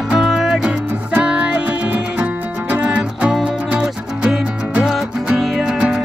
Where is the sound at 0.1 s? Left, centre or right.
Centre.